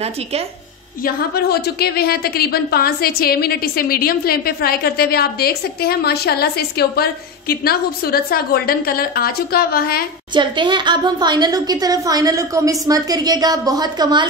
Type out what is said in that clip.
ठीक है। यहाँ पर हो चुके हुए हैं तकरीबन 5 से 6 मिनट इसे मीडियम फ्लेम पे फ्राई करते हुए। आप देख सकते हैं माशाल्लाह से इसके ऊपर कितना खूबसूरत सा गोल्डन कलर आ चुका हुआ है। चलते हैं अब हम फाइनल लुक की तरफ। फाइनल लुक को मिस मत करिएगा, बहुत कमाल।